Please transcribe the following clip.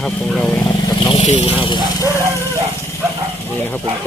ครับของเรานะครับกับน้องฟิวนะครับผม นี่นะครับผม.